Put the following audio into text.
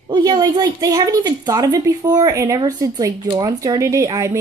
Well, yeah, like they haven't even thought of it before, and ever since like Joann started it, I